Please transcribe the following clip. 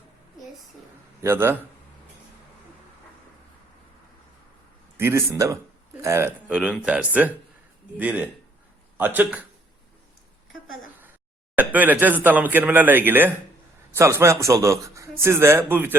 Yaşıyor. Ya da dirisin, değil mi? Evet. Ölünün tersi diri. Açık. Kapalı. Evet, böylece zıt anlamlı kelimelerle ilgili çalışma yapmış olduk. Siz de bu video